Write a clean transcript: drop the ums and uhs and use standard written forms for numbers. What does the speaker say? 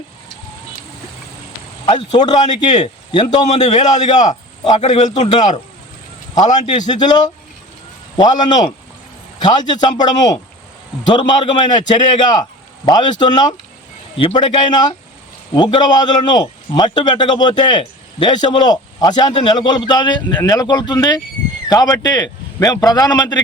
అది చూడడానికి ఎంతోమంది వేలాదిగా అక్కడికి వెళ్తుంటున్నారు. అలాంటి స్థితిలో వాళ్ళను కాల్చి చంపడము దుర్మార్గమైన చర్యగా భావిస్తున్నాం. ఇప్పటికైనా ఉగ్రవాదులను మట్టు పెట్టకపోతే దేశంలో అశాంతి నెలకొల్పుతుంది. కాబట్టి మేము ప్రధానమంత్రి.